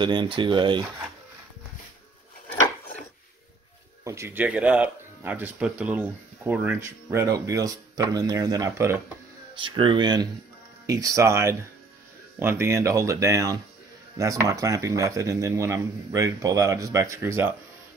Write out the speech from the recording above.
It into a, once you jig it up, I just put the little 1/4 inch red oak deals, put them in there, and then I put a screw in each side, one at the end to hold it down. And that's my clamping method. And then when I'm ready to pull that, I just back the screws out.